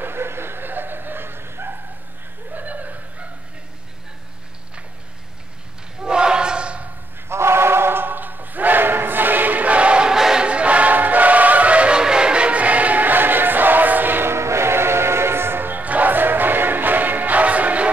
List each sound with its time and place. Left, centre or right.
0.0 s a sound: right
2.5 s chuckle: right
6.0 s a sound: centre
7.2 s choir: right
10.1 s choir: centre
10.4 s music: right
14.3 s music: right